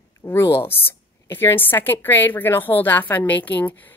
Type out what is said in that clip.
Rules. If you're in second grade, we're going to hold off on making